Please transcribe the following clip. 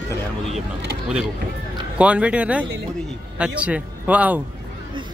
यार मोदी जी अपना वो देखो। कौन वेट कर रहा है? मोदी जी। अच्छे, वाह।